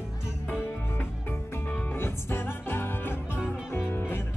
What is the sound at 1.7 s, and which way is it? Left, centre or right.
Music, left.